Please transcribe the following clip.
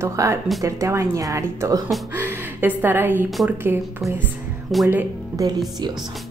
Antoja meterte a bañar y todo, estar ahí porque pues huele delicioso.